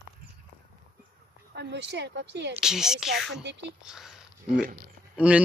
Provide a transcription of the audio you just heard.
Ah, monsieur, elle a pas pied, elle. Elle est sur la pointe des pieds. Mais.